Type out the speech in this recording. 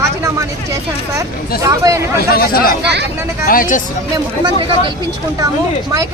రాజీనామా అనేది చేశాను సార్. రాబోయే ఎన్నికల్లో ఖచ్చితంగా జగనన్న గారిని మేము ముఖ్యమంత్రిగా గెలిపించుకుంటాము. మా యొక్క